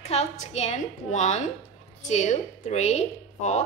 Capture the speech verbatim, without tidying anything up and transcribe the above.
Count again. One, two, three, four.